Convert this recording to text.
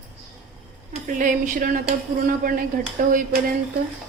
आपल्याला हे मिश्रण आता पूर्णपणे घट्ट होईपर्यंत.